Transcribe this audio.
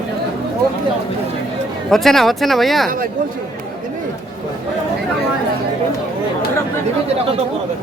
হচ্ছে না, হচ্ছে না ভাইয়া।